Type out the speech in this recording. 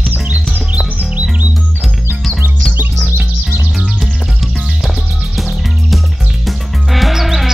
(no speech)